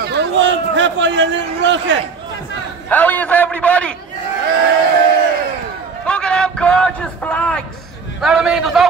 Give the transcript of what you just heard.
One pepper, you little rocket. How is everybody? Look at them gorgeous flags. Know what I mean? There's no